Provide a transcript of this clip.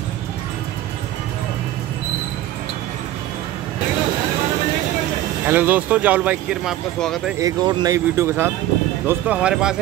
Hello दोस्तों, जाहुल bike care में आपका स्वागत है एक और नई वीडियो के साथ। दोस्तों हमारे पास।